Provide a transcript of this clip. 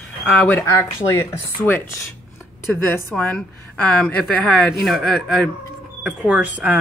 I would actually switch to this one. If it had, you know, of course,